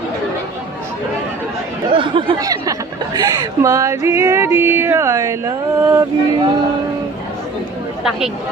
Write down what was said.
My dear, dear, I love you. Takig.